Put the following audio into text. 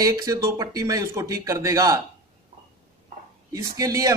एक से दो पट्टी में उसको ठीक कर देगा। इसके लिए।